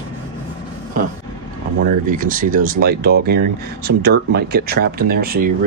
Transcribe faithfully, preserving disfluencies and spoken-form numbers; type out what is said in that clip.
Huh. I wonder if you can see those light dog earring. Some dirt might get trapped in there, so you really